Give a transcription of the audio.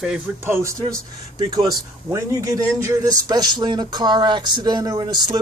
Favorite posters, because when you get injured, especially in a car accident or in a slip